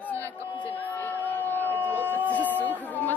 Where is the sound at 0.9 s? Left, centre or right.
Left.